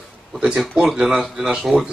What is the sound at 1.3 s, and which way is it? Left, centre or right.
Speech, centre.